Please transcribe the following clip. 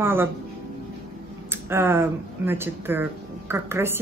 Значит, как красиво.